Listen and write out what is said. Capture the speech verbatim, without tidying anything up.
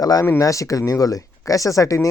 चला, आम्ही नाशिकला निघालोय. कशासाठी?